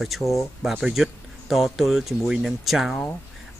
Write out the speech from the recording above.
ប្រឈរបាទប្រយុទ្ធតទល់ជាមួយនឹងចោរ។